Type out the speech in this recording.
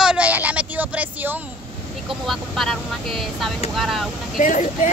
Solo ella le ha metido presión. ¿Y cómo va a comparar una que sabe jugar a una que no?